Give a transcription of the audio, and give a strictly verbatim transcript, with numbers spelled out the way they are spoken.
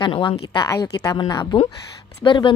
Uang kita, ayo kita menabung berbentuk.